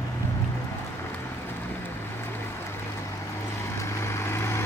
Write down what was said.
(no speech)